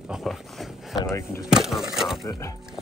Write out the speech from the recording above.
I know you can just curb stomp it.